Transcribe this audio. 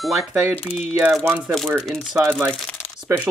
Like they'd be ones that were inside like special